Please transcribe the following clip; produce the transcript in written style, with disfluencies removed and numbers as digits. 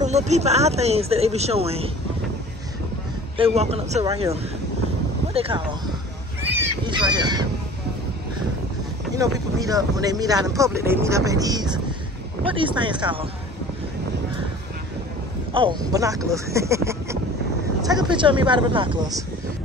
The little people eye things that they be showing. They walking up to right here. What they call? These right here. You know, people meet up when they meet out in public, they meet up at these. What these things called? Oh, binoculars. Take a picture of me by the binoculars.